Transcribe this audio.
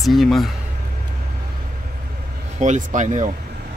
Cima. Olha esse painel.